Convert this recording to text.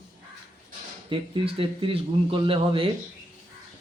33 33 গুণ করলে হবে।